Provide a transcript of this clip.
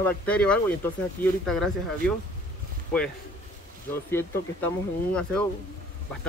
Bacteria o algo. Y entonces aquí ahorita, gracias a Dios, pues yo siento que estamos en un aseo bastante.